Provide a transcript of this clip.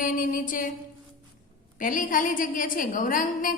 એની નીચે. પહેલી ખાલી જગ્યા છે, ગૌરાંગને.